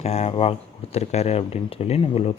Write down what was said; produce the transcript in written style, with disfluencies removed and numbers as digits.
வாக்கு கொடுத்துருக்காரு அப்படின்னு சொல்லி நம்ம.